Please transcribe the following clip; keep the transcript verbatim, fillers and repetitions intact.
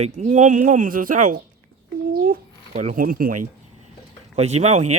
งมงมเศร้าๆอู้ข่อยละหนหวย ข่อยสิมาเอาแห